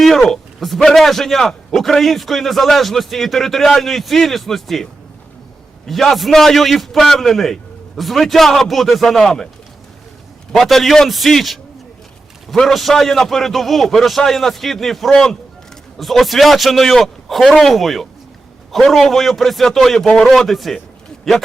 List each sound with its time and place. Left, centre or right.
0.0 s a man's voice: centre
10.5 s a man's voice: centre